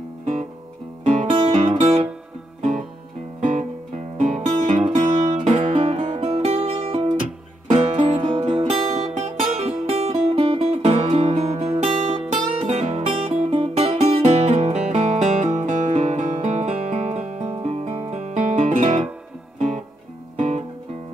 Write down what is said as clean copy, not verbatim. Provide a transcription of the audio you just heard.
(no speech)